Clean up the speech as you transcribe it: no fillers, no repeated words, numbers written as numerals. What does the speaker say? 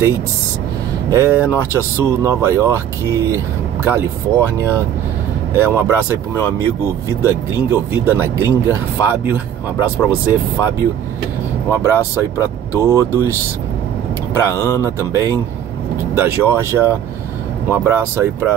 States, norte a sul, Nova York, Califórnia. Um abraço aí pro meu amigo Vida Gringa, ou Vida na Gringa, Fábio. Um abraço para você, Fábio. Um abraço aí para todos, para Ana também, da Geórgia. Um abraço aí para